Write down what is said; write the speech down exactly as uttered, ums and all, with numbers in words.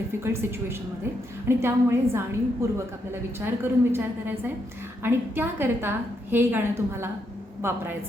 Difficult सिच्युएशनमध्ये आणि त्यामुळे जाणीवपूर्वक आपल्याला विचार करून विचार करायचा आहे आणि त्याकरता हे गाणं तुम्हाला वापरायचं.